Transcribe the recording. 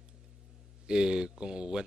Como bueno.